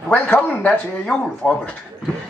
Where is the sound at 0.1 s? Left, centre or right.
Left.